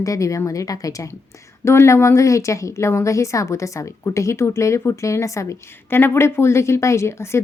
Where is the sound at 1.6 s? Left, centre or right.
Left.